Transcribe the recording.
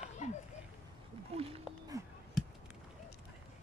Boy.